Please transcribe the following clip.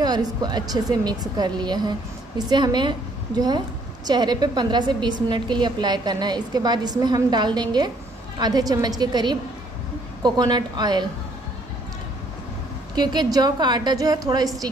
और इसको अच्छे से मिक्स कर लिए हैं। इसे हमें जो है चेहरे पे 15 से 20 मिनट के लिए अप्लाई करना है। इसके बाद इसमें हम डाल देंगे आधे चम्मच के करीब कोकोनट ऑयल, क्योंकि जौ का आटा जो है थोड़ा।